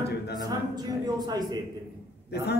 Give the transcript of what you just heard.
37万。 30秒再生ってね。で、